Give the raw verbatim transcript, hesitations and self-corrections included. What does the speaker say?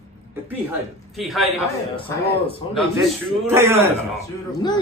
え、 P 入る？ P 入ります。そのそだって収録なんだから。いない。